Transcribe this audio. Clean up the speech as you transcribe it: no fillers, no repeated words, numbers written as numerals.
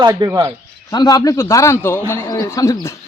লাগবে ভাই। শান ভাই, আপনি একটু দাঁড়ান তো, মানে ওই সামনে।